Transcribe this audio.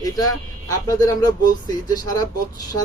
এটা আপনাদের আমরা বলছি যে সারা।